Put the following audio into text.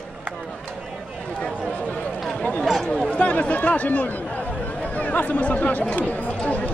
Stai, mă, să tragem noi, mă! Lasă-mă să tragem noi!